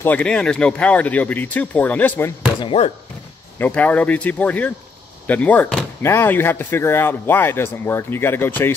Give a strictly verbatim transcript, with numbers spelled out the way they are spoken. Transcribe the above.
Plug it in, there's no power to the O B D two port on this one, doesn't work. No power to O B D two port here, doesn't work. Now you have to figure out why it doesn't work, and you gotta go chase